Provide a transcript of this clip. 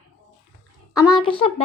Ama arkadaşlar.